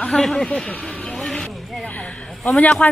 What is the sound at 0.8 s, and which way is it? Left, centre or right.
Vehicle, centre.